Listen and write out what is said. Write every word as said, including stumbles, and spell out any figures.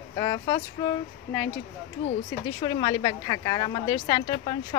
First floor, ninety two Siddheshwari, Malibagh, Dhaka. আর আমাদের centre point.